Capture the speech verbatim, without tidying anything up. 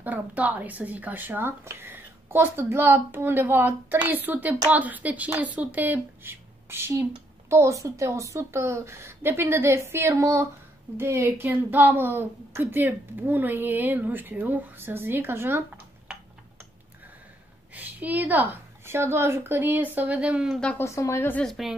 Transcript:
Răbdare, să zic așa. Costă de la undeva la trei sute, patru sute, cinci sute și două sute, o sută, depinde de firmă, de kendamă, cât de bună e, nu știu, să zic așa. Și da, și a doua jucărie, să vedem dacă o să mai găsesc prin.